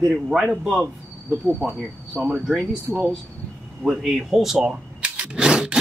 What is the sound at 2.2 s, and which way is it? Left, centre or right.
Speech, centre.